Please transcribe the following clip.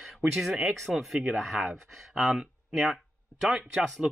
Which is an excellent figure to have. Now, don't just look